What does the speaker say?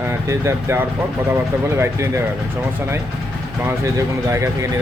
Test drive দেওয়ার পর কথাবার্তা বলে বাইকটি নিতে পারবেন, সমস্যা নাই। বাংলাদেশের যে কোনো জায়গা থেকে নিতে।